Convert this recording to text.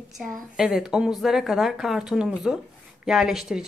Evet, omuzlara kadar kartonumuzu yerleştireceğiz.